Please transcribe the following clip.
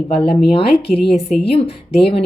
வல்லமையாய் கிரியை செய்யும் தேவன்.